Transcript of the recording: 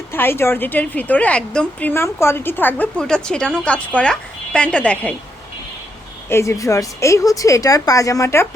থাই জর্জেটের ভিতরে একদম প্রিমিয়াম কোয়ালিটি থাকবে, পুরোটা ছেটানো কাজ করা। প্যান্টটা দেখাই। এই যে ভিউয়ার্স, এই হচ্ছে এটার পাজামাটা।